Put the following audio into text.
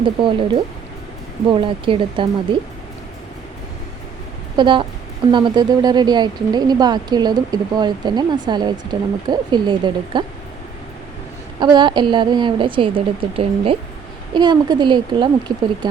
ഇതുപോലൊരു ബോളാക്കി എടുത്താൽ മതി. അപ്പോൾ ഇതാ ഒന്നാമത്തേത് ഇവിടെ റെഡി ആയിട്ടുണ്ട്. ഇനി ബാക്കിയുള്ളതും ഇതുപോലെ തന്നെ മസാല വെച്ചിട്ട് നമുക്ക് ഫില്ല് ചെയ്തെടുക്കാം. അപ്പോൾ ഇതാ എല്ലാതും ഞാൻ ഇവിടെ ചെയ്തെടുത്തിട്ടുണ്ട്. ഇനി നമുക്കിതിലേക്കുള്ള മുക്കി പൊരിക്കാൻ.